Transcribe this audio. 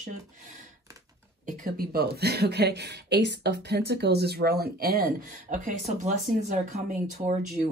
It could be both, okay? Ace of Pentacles is rolling in. Okay, so blessings are coming towards you.